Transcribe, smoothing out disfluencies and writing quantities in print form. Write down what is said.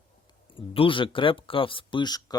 Дуже крепка вспышка.